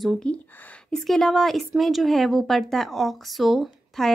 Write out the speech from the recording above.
की। इसके अलावा इसमें जो है वो पड़ता है ऑक्सो।